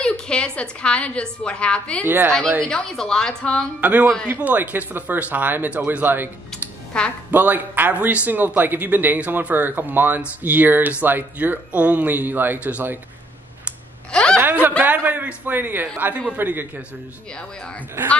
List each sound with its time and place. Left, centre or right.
0.0 s a woman's voice: centre
2.0 s a woman's voice: right
2.6 s speech: centre
3.8 s speech: right
6.9 s speech: centre
7.2 s speech: right
14.1 s speech: centre
14.8 s speech: right
17.3 s speech: centre